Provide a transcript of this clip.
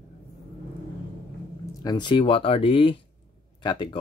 And see what are the categories.